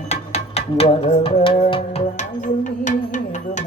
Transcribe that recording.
வர வேண்டும் மயில் மீது.